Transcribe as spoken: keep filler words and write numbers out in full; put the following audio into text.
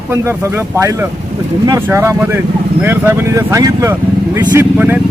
आपण जर सगळं पाहिलं तर जुन्नर शहरामध्ये मेयर साहेबांनी जे सांगितलं, निश्चितपणे.